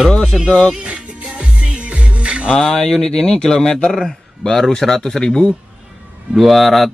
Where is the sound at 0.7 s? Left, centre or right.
Right.